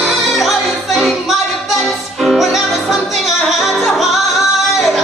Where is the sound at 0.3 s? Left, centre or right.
Centre.